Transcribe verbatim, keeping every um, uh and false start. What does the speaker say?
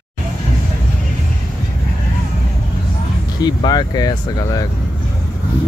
Que barca é essa, galera?